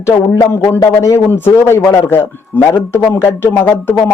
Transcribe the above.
உள்ளம் கொண்டவனே உன் சேவை வளர்க. மருத்துவம் கற்று மகத்துவம்.